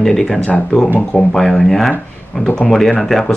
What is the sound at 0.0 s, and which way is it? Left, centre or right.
Speech, centre.